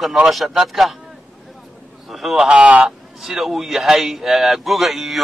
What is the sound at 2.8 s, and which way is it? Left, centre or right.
Speech, centre.